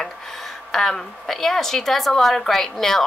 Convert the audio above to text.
But yeah, she does a lot of great nail